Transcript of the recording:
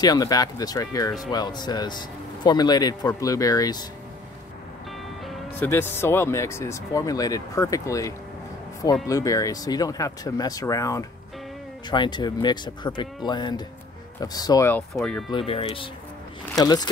See on the back of this right here as well, it says formulated for blueberries. So this soil mix is formulated perfectly for blueberries, so you don't have to mess around trying to mix a perfect blend of soil for your blueberries. Now let's